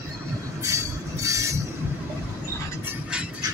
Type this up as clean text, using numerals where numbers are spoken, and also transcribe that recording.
(no speech)